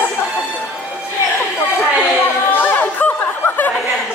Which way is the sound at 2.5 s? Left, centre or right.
Left.